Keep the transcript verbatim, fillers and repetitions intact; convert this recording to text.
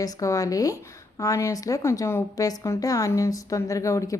చేసుకోవాలి. ఆనియన్స్లో కొంచెం ఉప్పు వేసుకుంటే ఆనియన్స్ తొందరగా ఉడికి.